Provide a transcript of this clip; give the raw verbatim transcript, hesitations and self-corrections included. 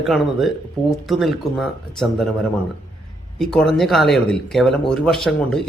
കാണുന്നത് പൂത്തു നിൽക്കുന്ന ചന്ദനമരമാണ്. ഈ കുറഞ്ഞ കാലയളവിൽ കേവലം ഒരു വർഷം കൊണ്ട്.